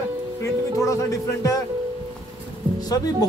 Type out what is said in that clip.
Print भी थोड़ा सा डिफरेंट है। सभी।